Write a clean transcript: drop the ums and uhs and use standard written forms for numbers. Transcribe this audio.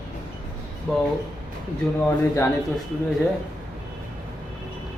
બહુ જૂનો અને જાણીતો સ્ટુડિયો છે.